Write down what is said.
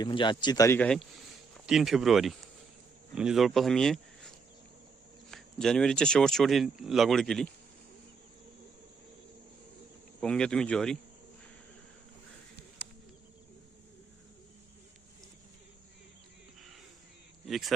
म्हणजे आजची तारीख आहे 3 फेब्रुवारी, म्हणजे जवळपास आम्ही हे जानेवारीच्या शेवट शेवट ही लागवड केली. पाहून घ्या तुम्ही ज्वारी. एक.